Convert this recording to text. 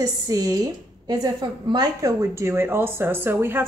To see is if a mica would do it also. So we have